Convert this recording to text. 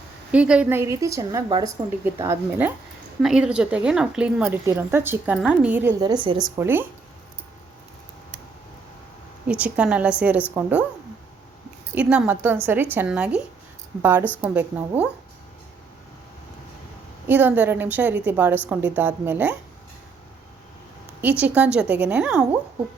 ಈಗ ಇದನ್ನ ಈ ರೀತಿ ಚೆನ್ನಾಗಿ ಬಾಡಿಸ್ಕೊಂಡಿದ್ದಾದಮೇಲೆ ಇದ್ರ ಜೊತೆಗೆ ನಾವು ಕ್ಲೀನ್ ಮಾಡಿಟ್ಟಿರೋಂಥ ಚಿಕನ್ನ ನೀರಿಲ್ದರೆ ಸೇರಿಸ್ಕೊಳ್ಳಿ. ಈ ಚಿಕನ್ನೆಲ್ಲ ಸೇರಿಸ್ಕೊಂಡು ಇದನ್ನ ಮತ್ತೊಂದು ಸರಿ ಚೆನ್ನಾಗಿ ಬಾಡಿಸ್ಕೊಬೇಕು ನಾವು. ಇದೊಂದೆರಡು ನಿಮಿಷ ಈ ರೀತಿ ಬಾಡಿಸ್ಕೊಂಡಿದ್ದಾದಮೇಲೆ ಈ ಚಿಕನ್ ಜೊತೆಗೇ ನಾವು ಉಪ್ಪು.